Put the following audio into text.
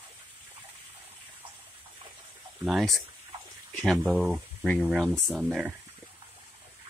Nice Cambo ring around the sun there.